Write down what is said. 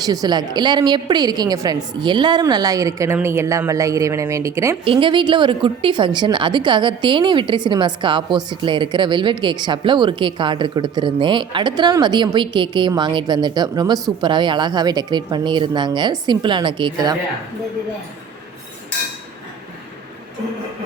ஷுசுலாக். எல்லாரும் எப்படி இருக்கீங்க ஃப்ரெண்ட்ஸ்? எல்லாரும் நல்லா இருக்கணும்னு எல்லாம் வல்ல இறைவனை வேண்டிக்கிறேன். எங்கள் வீட்டில் ஒரு குட்டி ஃபங்க்ஷன், அதுக்காக தேனி விட்ரி சினிமாஸ்க்கு ஆப்போசிட்டில் இருக்கிற வெல்வெட் கேக் ஷாப்பில் ஒரு கேக் ஆர்டர் கொடுத்துருந்தேன். அடுத்த நாள் மதியம் போய் கேக்கையும் வாங்கிட்டு வந்துட்டோம். ரொம்ப சூப்பராகவே அழகாகவே டெக்கரேட் பண்ணி இருந்தாங்க. சிம்பிளான கேக்கு தான்.